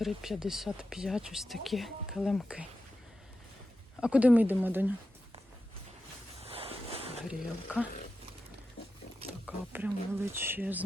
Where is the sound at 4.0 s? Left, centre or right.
Centre.